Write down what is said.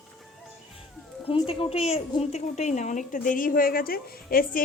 ঘুম থেকে উঠেই না, অনেকটা দেরি হয়ে গেছে। এসছি।